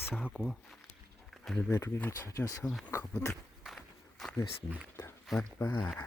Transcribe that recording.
하고 알베르게를 찾아서 가보도록 하겠습니다. 바이바이.